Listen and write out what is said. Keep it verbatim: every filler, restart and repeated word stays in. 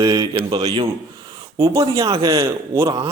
என்பதையும், உபரியாக ஒரு.